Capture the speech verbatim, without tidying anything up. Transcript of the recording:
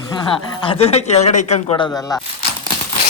ಅದನ್ನ ಕೆಳಗಡೆ ಇಕ್ಕೊಂಡ್ ಕೊಡೋದಲ್ಲ.